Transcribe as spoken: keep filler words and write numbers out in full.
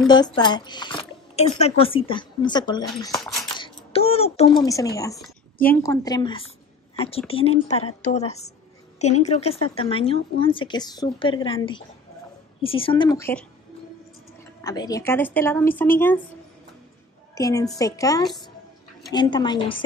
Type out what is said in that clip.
Hasta esta cosita. Vamos a colgarla. Todo tumbo, mis amigas. Ya encontré más. Aquí tienen para todas. Tienen creo que hasta tamaño once, que es súper grande. Y si son de mujer. A ver, y acá de este lado, mis amigas, tienen secas en tamaño